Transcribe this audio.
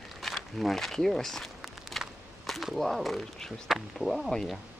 Мальки ось плавають, щось там плаває.